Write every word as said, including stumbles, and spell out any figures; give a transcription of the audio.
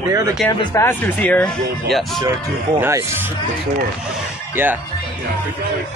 They're the campus pastors here. Yes. Nice. Four. Yeah.